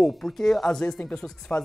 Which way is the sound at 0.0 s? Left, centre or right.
Centre.